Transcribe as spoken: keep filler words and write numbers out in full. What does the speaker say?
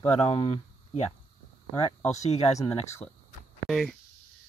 But, um, yeah. Alright, I'll see you guys in the next clip. Okay.